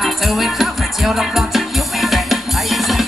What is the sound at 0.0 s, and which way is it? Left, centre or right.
Music, centre.